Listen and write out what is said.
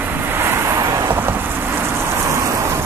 (no speech)